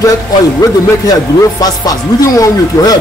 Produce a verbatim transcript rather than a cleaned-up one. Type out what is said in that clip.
Jet oil wey dey make hair grow fast fast. Within one week, your hair.